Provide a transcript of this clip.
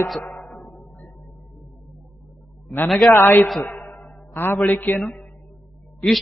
ನನಗ ಆಯಿತು. ಆ ಬಳಿಕೇನು?